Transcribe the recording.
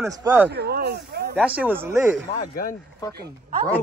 As fuck. That shit was lit. My gun fucking broke.